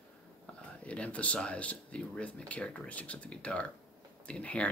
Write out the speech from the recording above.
It emphasized the rhythmic characteristics of the guitar, the inherent